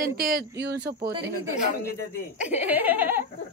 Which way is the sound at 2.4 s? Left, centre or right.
Centre.